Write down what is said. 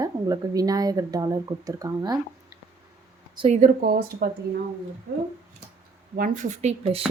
உங்களுக்கு விநாயகர் டாலர் கொடுத்துருக்காங்க. ஸோ இதோட காஸ்ட் பார்த்தீங்கன்னா உங்களுக்கு 150 ப்ளஸ்.